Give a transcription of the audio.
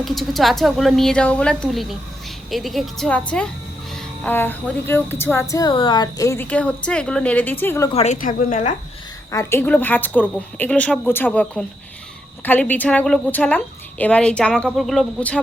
কিছু কিছু আছে, ওগুলো নিয়ে যাবো বলে তুলিনি। এইদিকে কিছু আছে, ওদিকেও কিছু আছে, আর এইদিকে হচ্ছে এগুলো নেড়ে দিয়েছি, এগুলো ঘরেই থাকবে মেলা। আর এগুলো ভাঁজ করব, এগুলো সব গুছাবো এখন। খালি বিছানাগুলো গুছালাম, এবার এই জামা কাপড়গুলো গুছাবো।